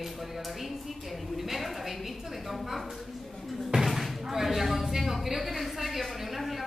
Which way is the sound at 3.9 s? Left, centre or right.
Centre.